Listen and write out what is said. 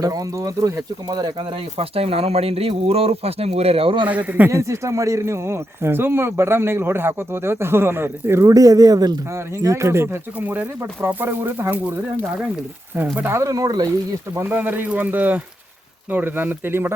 ಒಂದು ಅಂತೂ ಹೆಚ್ಚು ಕಮ್ಮಿ ಅದಾರ. ಯಾಕಂದ್ರೆ ಈಗ ಫಸ್ಟ್ ಟೈಮ್ ನಾನು ಮಾಡೀನ್ರಿ, ಊರವರು ಫಸ್ಟ್ ಟೈಮ್ ಊರ್ಯಾರಿ. ಅವರು ಅನ್ನಾಗತ್ರಿ, ಏನ್ ಸಿಸ್ಟಮ್ ಮಾಡೀರಿ ನೀವು, ಸುಮ್ಮ ಬಡ್ರಾಮ್ ನೇಗಿಲ್ ಹೊಡ್ರಿ ಹಾಕೋತ ಹೋದೇವ್ ಅವ್ರು ಅನ್ನೋರಿ. ರೂಢಿ ಅದೇ ಅದಲ್ರಿ. ಹಿಂಗಾಗಿ ಒಂದ್ ಸ್ವಲ್ಪ ಹೆಚ್ಚು ಕಮ್ಮಿ ಊರ್ಯಾರಿ. ಬಟ್ ಪ್ರಾಪರ್ ಊರಿತ್ತು ಹಂಗೆ ಊರಿದ್ರಿ, ಹಂಗೆ ಆಗಂಗಿಲ್ರಿ. ಬಟ್ ಆದ್ರೂ ನೋಡ್ರಲ್ಲ, ಈಗ ಇಷ್ಟು ಬಂದಂದ್ರೆ ಈಗ ಒಂದು ನೋಡ್ರಿ, ನನ್ನ ತಲೆ ಮಟ.